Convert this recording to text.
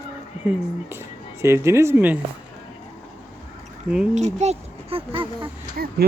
Sevdiniz mi? Köpek.